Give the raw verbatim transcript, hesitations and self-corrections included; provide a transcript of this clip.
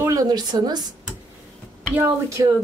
Zorlanırsanız yağlı kağıdı